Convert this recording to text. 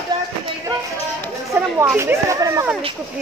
Saya nda mau ambil, saya nda pernah makan biskut.